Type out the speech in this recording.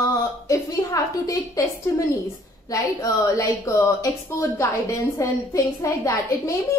If we have to take testimonies, right, like expert guidance and things like that, it may be